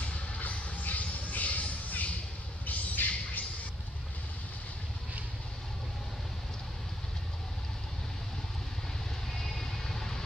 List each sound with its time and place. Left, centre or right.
0.0 s music: left
2.6 s squawk: left
9.3 s vehicle: centre